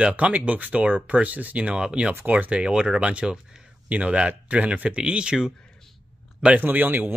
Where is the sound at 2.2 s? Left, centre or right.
Right.